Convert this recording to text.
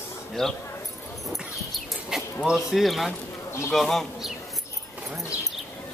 Yep. Well, see you, man. I'm gonna go home. All right.